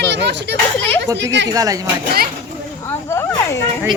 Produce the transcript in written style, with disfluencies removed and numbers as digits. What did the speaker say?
Copy किती घालायची माझी.